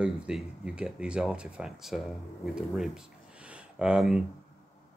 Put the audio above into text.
You get these artifacts with the ribs.